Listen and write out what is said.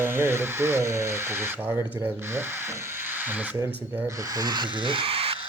எடுத்து அதை சாகடிச்சிடாதீங்க. நம்ம சேல்ஸுக்காக இப்போ போயிட்டுருக்குது.